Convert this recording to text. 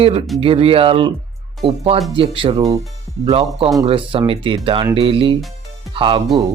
ಗಿರ್ಯಾಲ್, ಉಪಾಧ್ಯಕ್ಷರು, ಬ್ಲಾಕ್ ಕಾಂಗ್ರೆಸ್ ಸಮಿತಿ ದಾಂಡೇಲಿ ಹಾಗೂ.